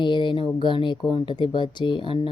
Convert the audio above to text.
ఏదైనా ఉగ్గాని ఎక్కువ ఉంటుంది. బజ్జీ అన్నం.